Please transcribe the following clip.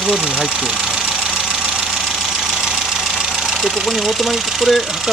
ボールに入っています。で、ここにオートマにこれ測